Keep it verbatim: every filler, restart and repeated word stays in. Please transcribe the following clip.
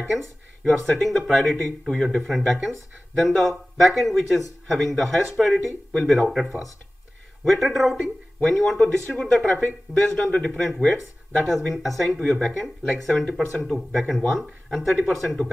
Backends, you are setting the priority to your different backends. Then the backend which is having the highest priority will be routed first. Weighted routing, when you want to distribute the traffic based on the different weights that has been assigned to your backend, like seventy percent to backend one and thirty percent to